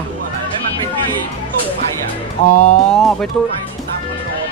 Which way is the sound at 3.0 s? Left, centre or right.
Centre.